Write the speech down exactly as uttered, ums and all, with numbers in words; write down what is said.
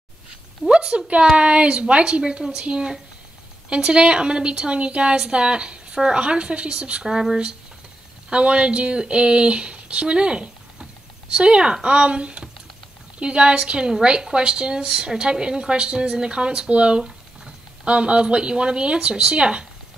What's up guys, Y T Brickbuilds here, and today I'm gonna be telling you guys that for a hundred fifty subscribers, I wanna do a Q and A. So yeah, um, you guys can write questions or type in questions in the comments below, um, of what you wanna be answered. So yeah.